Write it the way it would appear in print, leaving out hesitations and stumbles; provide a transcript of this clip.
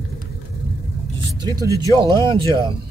Distrito de Diolândia.